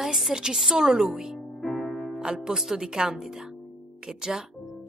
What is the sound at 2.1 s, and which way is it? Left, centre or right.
A woman's voice, centre.